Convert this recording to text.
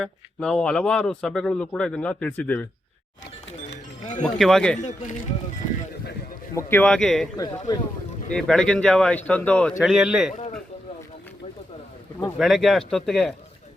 ನಾವು ಹಲವಾರು ಸಭೆಗಳಲ್ಲೂ ಕೂಡ ಇದನ್ನು ತಿಳಿಸಿದ್ದೇವೆ. ಮುಖ್ಯವಾಗಿ ಈ ಬೆಳಗಿನ ಜಾವ ಇಷ್ಟೊಂದು ಚಳಿಯಲ್ಲಿ ಬೆಳಗ್ಗೆ ಅಷ್ಟೊತ್ತಿಗೆ.